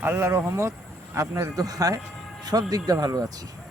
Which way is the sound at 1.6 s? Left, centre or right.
Right.